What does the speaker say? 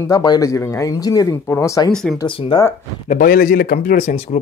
இருந்தால் பயாலஜி எடுங்க. இன்ஜினியரிங் போகணும், சயின்ஸில் இன்ட்ரெஸ்ட் இருந்தால் இந்த பயாலஜி இல்லை computer science group.